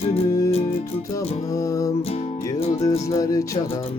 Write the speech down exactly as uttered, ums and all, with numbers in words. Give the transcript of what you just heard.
Sözünü tutamam, yıldızları çalan.